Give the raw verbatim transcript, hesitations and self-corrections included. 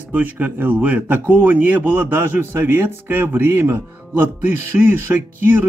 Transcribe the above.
Точка эл вэ. Такого не было даже в советское время. Латыши шокированы.